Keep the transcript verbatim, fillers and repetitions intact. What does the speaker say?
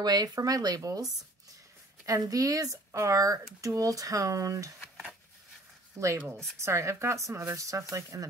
Way for my labels. And these are dual toned labels. Sorry, I've got some other stuff like in the